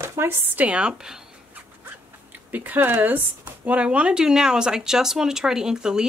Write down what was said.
My stamp, because what I want to do now is I just want to try to ink the leaves.